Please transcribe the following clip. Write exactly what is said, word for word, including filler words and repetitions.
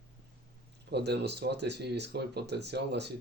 Продемонструвати свій військовий потенціал на.